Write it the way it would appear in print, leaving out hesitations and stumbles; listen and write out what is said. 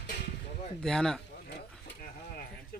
ధ్యాన.